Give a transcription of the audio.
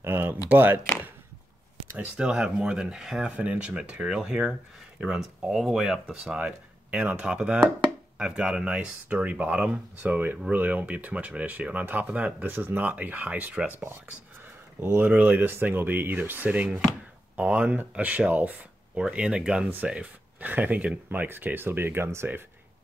But I still have more than half an inch of material here. It runs all the way up the side. And on top of that, I've got a nice sturdy bottom, so it really won't be too much of an issue. And on top of that, this is not a high stress box. Literally, this thing will be either sitting on a shelf or in a gun safe. I think in Mike's case, it'll be a gun safe.